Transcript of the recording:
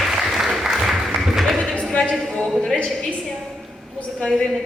Ми будемо співати вдвох. До речі, пісня, музика Ірини.